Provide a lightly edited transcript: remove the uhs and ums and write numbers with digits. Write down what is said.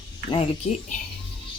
അതിലേക്ക്.